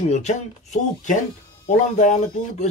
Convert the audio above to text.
Soğukken olan dayanıklılık.